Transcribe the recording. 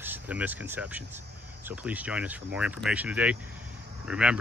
The misconceptions. So please join us for more information today. Remember,